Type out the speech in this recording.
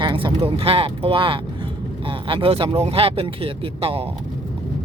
ทางสำโรงทาบเพราะว่า อำเภอสำโรงทาบเป็นเขตติดต่อ